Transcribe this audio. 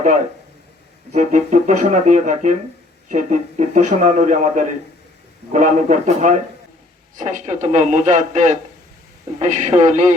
যে দিক নির্দেশনা দিয়ে থাকেন সেই দিক নির্দেশনা অনুযায়ী আমাদের গোলামি করতে হয়। শ্রেষ্ঠতম মুজাদ্দেদ বিশ্বলি।